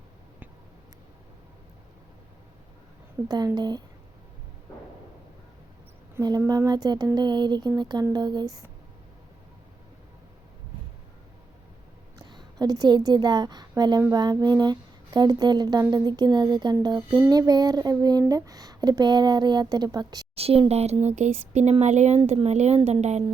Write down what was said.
ഇതാണ്ട് മലമ്പാമ്പ ചേട്ടന്റെ കയ്യിരിക്കുന്ന കണ്ടോ ഗൈസ്. ഒരു ചേച്ചി ഇതാ മലമ്പാമ്പിനെ കഴുത്തേലിട്ടോണ്ട് നിൽക്കുന്നത് കണ്ടോ. പിന്നെ വേറെ വീണ്ടും ഒരു പേരറിയാത്തൊരു പക്ഷി ഉണ്ടായിരുന്നു ഗൈസ്. പിന്നെ മലയോന്തുണ്ടായിരുന്നു.